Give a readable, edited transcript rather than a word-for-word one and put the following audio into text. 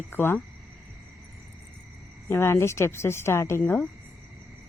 ఎక్కువ. ఇవండి steps starting.